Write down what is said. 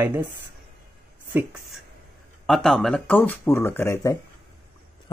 -6. आता आम्हाला कंस पूर्ण करायचा आहे.